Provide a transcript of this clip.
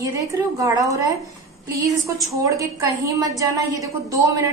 ये देख रहे हो गाढ़ा हो रहा है। प्लीज इसको छोड़ के कहीं मत जाना। ये देखो 2 मिनट।